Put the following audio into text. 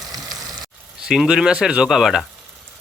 চিংড়ি মাছের জোকা বাড়া।